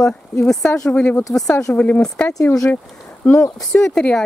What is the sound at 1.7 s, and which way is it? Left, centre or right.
Speech, left.